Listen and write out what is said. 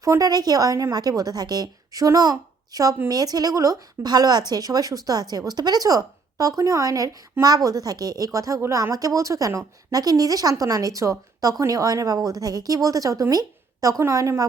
ফোনটা রেখে অয়নের মাকে বলতে থাকে, শোনো, সব মেয়ে ছেলেগুলো ভালো আছে, সবাই সুস্থ আছে, বুঝতে পেরেছো? তখনই অয়নের মা বলতে থাকে, এই কথাগুলো আমাকে বলছো কেন, নাকি নিজে সান্ত্বনা নিচ্ছ? তখনই অয়নের বাবা বলতে থাকে, কি বলতে চাও তুমি? তখন অয়নের মা